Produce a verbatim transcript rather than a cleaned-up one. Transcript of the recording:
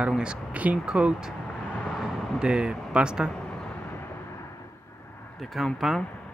Un skim coat de pasta de compound.